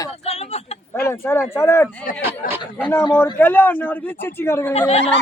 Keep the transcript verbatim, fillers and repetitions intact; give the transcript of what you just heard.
Silent, silent, silent. என்ன ஒரு கல்யாணம் நடக்குது, சிரிச்சு கிடக்குறீங்க என்ன?